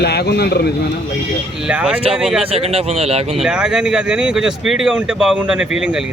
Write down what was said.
Log ఉందంటారు, నిజమేనా? Light first half ఉందా, సెకండ్ హాఫ్ ఉందా? లాగ్ ఉందా? లాగ్ అని కాదు కానీ కొంచెం స్పీడ్గా ఉంటే బాగుండు అనే ఫీలింగ్ కలిగింది.